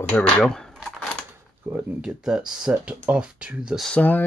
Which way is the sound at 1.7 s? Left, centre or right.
Right.